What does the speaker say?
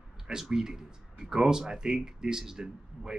as we did it, because I think this is the way.